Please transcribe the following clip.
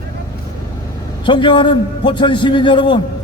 존경하는 포천 시민 여러분,